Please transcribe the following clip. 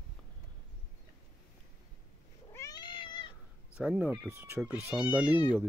Sen ne yapıyorsun Çakır? Sandalyeyi mi yalıyorsun?